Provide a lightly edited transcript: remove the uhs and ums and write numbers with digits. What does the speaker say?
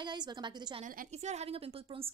Hi guys, welcome back to the channel, and if you are having a pimple prone skin,